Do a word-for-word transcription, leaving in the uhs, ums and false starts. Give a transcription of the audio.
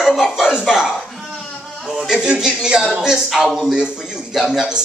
My first vow. If you get me out of this, I will live for you. He got me out the